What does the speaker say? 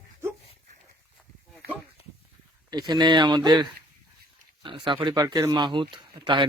এখানে আমাদের সাফারি পার্কের মাহুত তাহের।